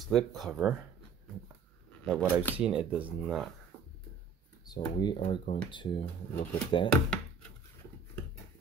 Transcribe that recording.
Slip cover, but what I've seen, it does not. So we are going to look at that.